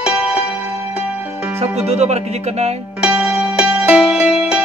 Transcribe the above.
सबको दो दो बार क्लिक करना है।